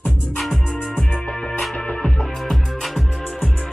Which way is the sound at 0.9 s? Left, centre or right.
Centre.